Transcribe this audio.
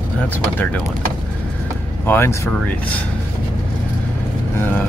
That's what they're doing. Vines for wreaths.